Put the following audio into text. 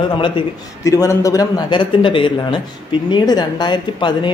നമ്മുടെ തിരുവനന്തപുരം നഗരത്തിന്റെ പേരിലാണ്. പിന്നീട് 2017.